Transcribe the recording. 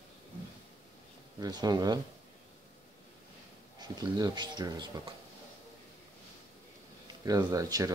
Ve sonra bu şekilde yapıştırıyoruz bakın. Biraz daha içeri.